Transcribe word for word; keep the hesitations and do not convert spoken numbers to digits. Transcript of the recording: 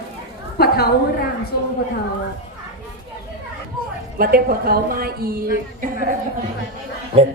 พ่อเฒ่าร่างทรงพ่อเฒ่า ว่าแต่พ่อเฒ่ามาอีก แม่